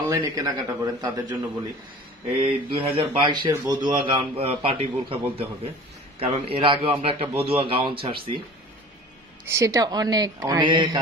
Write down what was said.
অনলাইনে কেনাকাটা করেন তাদের জন্য বলি, এই 2022-এর বদুয়া গাউন পার্টি বোরখা বলতে হবে, কারণ এর আগেও আমরা একটা বদুয়া গাউন ছাড়ছি, সেটা অনেক অনেক।